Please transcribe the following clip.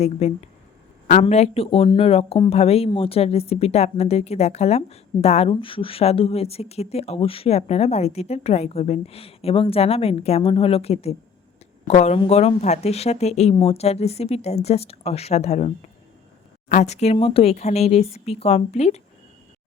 দেখবেন। আমরা একটু অন্য রকমভাবেই মোচার রেসিপিটা আপনাদেরকে দেখালাম। দারুণ সুস্বাদু হয়েছে খেতে। অবশ্যই আপনারা বাড়িতে এটা ট্রাই করবেন এবং জানাবেন কেমন হলো খেতে। গরম গরম ভাতের সাথে এই মোচার রেসিপিটা জাস্ট অসাধারণ। আজকের মতো এখানে এই রেসিপি কমপ্লিট।